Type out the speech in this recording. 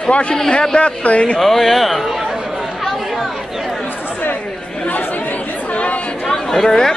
Washington had that thing. Oh, yeah. Better yet,